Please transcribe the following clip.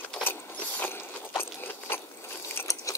(no speech)